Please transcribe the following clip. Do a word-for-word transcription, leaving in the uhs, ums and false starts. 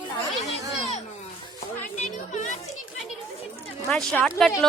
మా short cut లో.